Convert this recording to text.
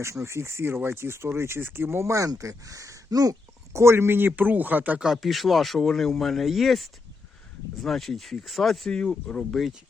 Фіксувати історичні моменти. Ну, коль мені пруха така пішла, що вони в мене є, значить, фіксацію робити.